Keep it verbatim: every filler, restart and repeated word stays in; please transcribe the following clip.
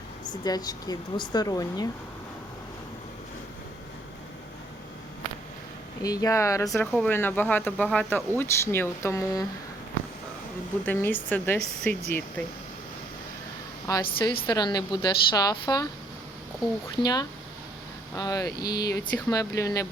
Сидячки двосторонні. І я розраховую на багато-багато учнів, тому буде місце десь сидіти. А з цієї сторони буде шафа, кухня, і цих меблів не